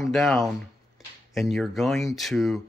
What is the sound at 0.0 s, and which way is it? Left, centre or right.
Speech, centre.